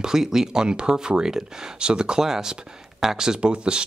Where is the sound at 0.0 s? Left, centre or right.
Centre.